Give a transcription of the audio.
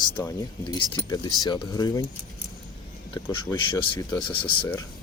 Стані 250 гривень. Також вища освіта СССР.